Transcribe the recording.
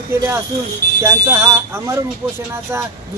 केले असून त्यांचा हा आमरण उपोषणाचा.